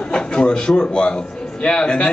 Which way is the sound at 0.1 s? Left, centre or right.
Left.